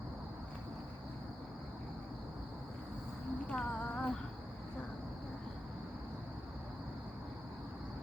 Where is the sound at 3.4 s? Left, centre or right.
Centre.